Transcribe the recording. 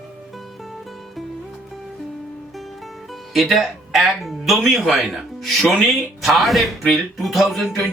এটা একদমই হয় না। শনি 3 এপ্রিল 2000।